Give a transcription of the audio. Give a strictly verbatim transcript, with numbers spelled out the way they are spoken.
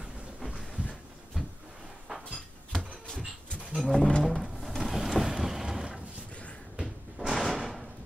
Lamb.